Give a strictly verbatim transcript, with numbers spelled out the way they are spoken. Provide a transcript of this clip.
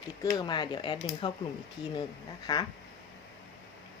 ติ๊กเกอร์มาเดี๋ยวแอดดึงเข้ากลุ่มอีกทีหนึ่งนะคะ